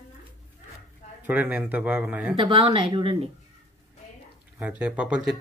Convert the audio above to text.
చూడండి ఎంత బాగున్నాయో, ఎంత బాగున్నాయి చూడండి. పప్పుల.